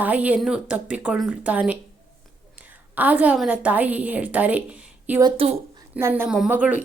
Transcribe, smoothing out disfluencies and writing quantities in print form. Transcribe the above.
ತಾಯಿಯನ್ನು ತಪ್ಪಿಕೊಳ್ಳುತ್ತಾನೆ. ಆಗ ಅವನ ತಾಯಿ ಹೇಳ್ತಾರೆ, ಇವತ್ತು ನನ್ನ ಮೊಮ್ಮಗಳು.